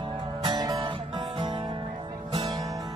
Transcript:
(no speech)